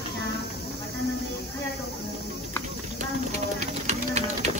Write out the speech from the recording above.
渡辺隼人君、背番号17。